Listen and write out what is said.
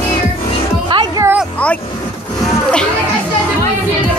Hi, girl. Ay.